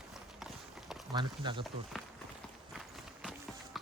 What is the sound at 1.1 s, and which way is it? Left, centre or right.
Speech, centre.